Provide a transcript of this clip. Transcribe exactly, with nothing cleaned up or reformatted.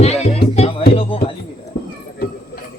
नको खाली.